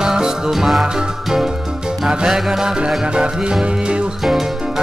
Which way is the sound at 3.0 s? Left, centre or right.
Right.